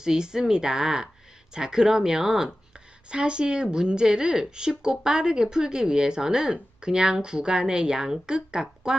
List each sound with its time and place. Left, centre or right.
0.0 s speech: centre
3.1 s speech: right